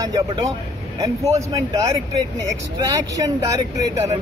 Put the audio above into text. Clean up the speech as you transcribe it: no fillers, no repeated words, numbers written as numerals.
అని చెప్పడం, enforcement directorate ని ఎక్స్ట్రాక్షన్ డైరెక్టరేట్.